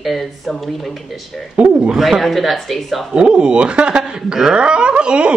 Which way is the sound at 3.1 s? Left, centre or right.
Right.